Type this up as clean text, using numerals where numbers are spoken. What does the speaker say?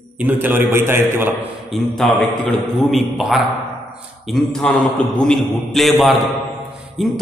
ಇನ್ನು ಕೆಲವರಿಗೆ ಬೈತಾ ಇರ್ತೀವಲ್ಲ, ಇಂಥ ವ್ಯಕ್ತಿಗಳು ಭೂಮಿ ಭಾರ, ಇಂಥ ಮಕ್ಕಳು ಭೂಮಿಲಿ ಹುಟ್ಟಲೇಬಾರ್ದು, ಇಂಥ.